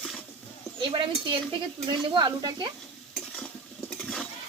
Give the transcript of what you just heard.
এবার আমি তেল থেকে তুলে নেব আলুটাকে।